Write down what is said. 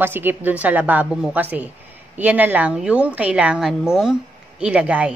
Masikip dun sa lababo mo kasi yan na lang yung kailangan mong ilagay.